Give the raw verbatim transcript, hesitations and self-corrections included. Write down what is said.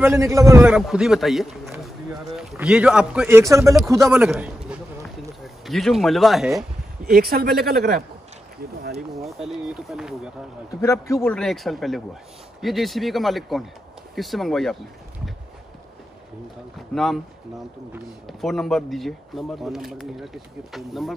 पहले निकला हुआ लग रहा है, आप खुद ही बताइए। ये जो आपको एक साल पहले खुदा हुआ लग रहा है, ये जो मलबा है एक साल पहले का लग रहा है आपको? ये तो हाल ही में हुआ है, पहले ये तो पहले हो गया था। तो फिर आप क्यों बोल रहे हैं एक साल पहले हुआ है? ये जे सी बी का मालिक कौन है, किससे मंगवाई आपने? नाम नाम तो मुझे नहीं पता। फोन नंबर दीजिए। Number phone number भी मेरा किसी के नंबर।